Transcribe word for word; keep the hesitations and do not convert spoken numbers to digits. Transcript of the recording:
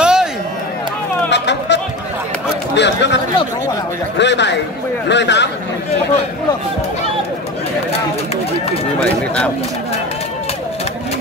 Điểm cho mười bảy mười tám. mười bảy mười tám.